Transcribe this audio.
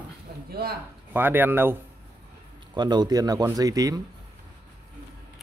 Khóa đen nâu. Con đầu tiên là con dây tím.